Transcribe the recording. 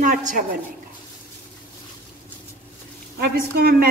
अच्छा बनेगा। अब इसको हम।